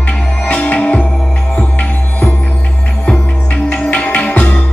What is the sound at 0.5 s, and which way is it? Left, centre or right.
Music, left.